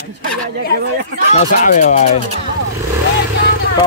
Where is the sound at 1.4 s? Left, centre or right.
Left.